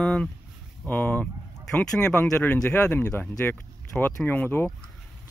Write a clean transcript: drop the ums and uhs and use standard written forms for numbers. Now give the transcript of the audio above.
병충해 방제를 이제 해야 됩니다. 이제 저 같은 경우도.